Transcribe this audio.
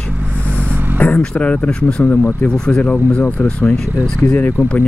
Mostrar a transformação da moto. Eu vou fazer algumas alterações, se quiserem acompanhar.